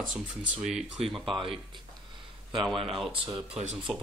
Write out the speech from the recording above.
Had something to eat, cleaned my bike, then I went out to play some football.